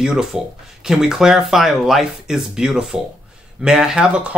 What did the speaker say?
Beautiful. Can we clarify life is beautiful? May I have a